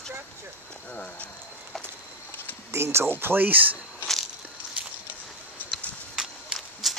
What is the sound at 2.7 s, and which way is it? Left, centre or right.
Speech, right.